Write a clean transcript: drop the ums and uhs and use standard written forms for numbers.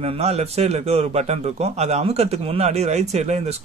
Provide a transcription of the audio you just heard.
Left சைடில் இருக்க ஒரு பட்டன் இருக்கும். அதை அமுக்கிறதுக்கு முன்னாடி ரைட் சைடில் இந்த